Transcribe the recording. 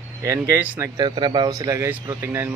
Ayan guys, nagtatrabaho sila guys, pero tingnan mo.